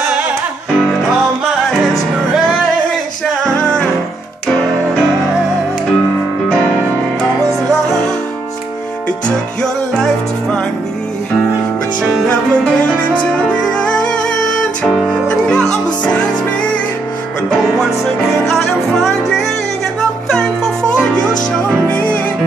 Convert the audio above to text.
You are my inspiration. I was lost. It took your life to find me, but you never gave in till the end. And now I'm beside me. But oh, once again I am finding, and I'm thankful for you showed me.